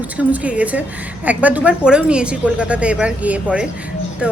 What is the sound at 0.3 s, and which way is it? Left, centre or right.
A woman's voice, centre.